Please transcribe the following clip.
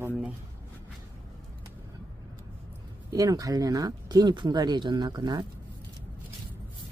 없네. 얘는 갈래나? 괜히 분갈이 해줬나 그날?